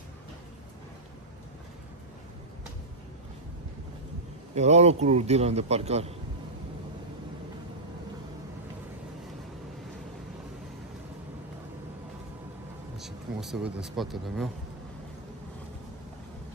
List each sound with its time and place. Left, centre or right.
4.6 s a man's voice: centre
13.0 s speech: centre